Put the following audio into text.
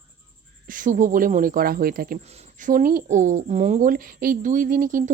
শুভ বলে মনে করা হয়ে থাকে। শনি ও মঙ্গল এই দুই দিনই কিন্তু।